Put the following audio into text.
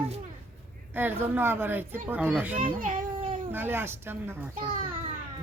এর জন্য আবার আইছি প্রতিবেদনে, নাহলে আসতাম না। আচ্ছা।